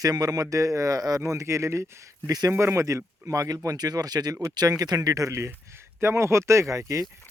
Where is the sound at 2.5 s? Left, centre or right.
Right.